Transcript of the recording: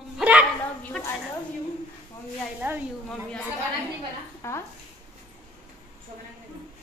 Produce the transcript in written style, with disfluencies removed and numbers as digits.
I love you, I love you, mummy, I love you, mummy, I love you. हाँ।